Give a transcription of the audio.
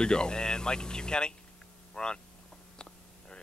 To go. And Mike and Q Kenny, we're on.